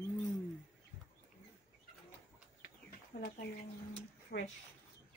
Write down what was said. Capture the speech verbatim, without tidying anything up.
Mm. Wala tayong fresh.